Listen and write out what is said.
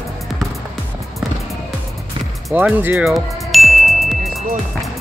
1-0.